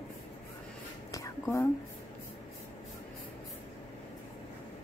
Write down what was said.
이렇게 하고.